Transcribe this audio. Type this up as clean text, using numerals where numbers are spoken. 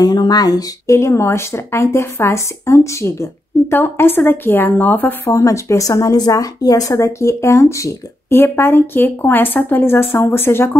No mais, ele mostra a interface antiga. Então, essa daqui é a nova forma de personalizar e essa daqui é a antiga. E reparem que com essa atualização você já